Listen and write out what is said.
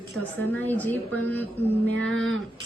तसं नाही जी, पण म्या.